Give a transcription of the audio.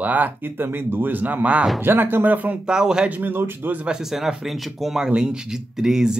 E também duas na macro. Já na câmera frontal, o Redmi Note 12 vai se sair na frente com uma lente de 13